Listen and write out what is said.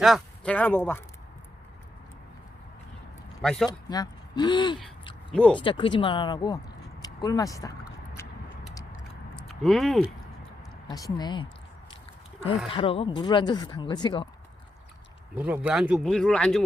야, 제가 하나 먹어봐. 맛있어? 야. 뭐? 진짜 거짓말 안 하고 꿀맛이다. 맛있네. 왜 달어? 물을 안 줘서 단 거지, 이거. 물을 왜 안 줘? 물을 안 주면.